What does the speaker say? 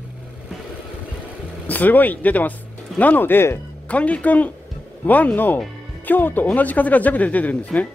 すごい出てます。なので、カンギ君1の今日と同じ風が弱で出てるんですね。